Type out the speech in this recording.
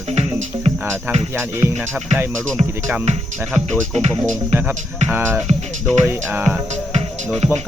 ซึ่ง ทางอุทยานเองนะครับได้มาร่วมกิจกรรมนะครับโดยกรมประมงนะครับ โดย หน่วยป้อง